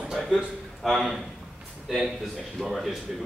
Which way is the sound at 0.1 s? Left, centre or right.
Centre.